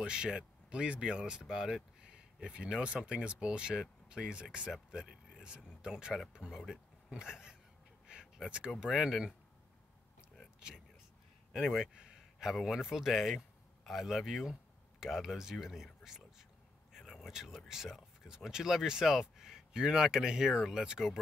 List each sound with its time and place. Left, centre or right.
0.0 s speech: centre
4.9 s a sound: centre
5.8 s speech: centre
6.4 s speech: right
7.1 s speech: centre
11.9 s a sound: centre
12.5 s speech: centre
16.9 s vehicle: centre
17.6 s speech: centre